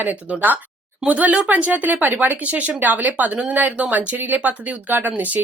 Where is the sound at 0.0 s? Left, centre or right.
Right.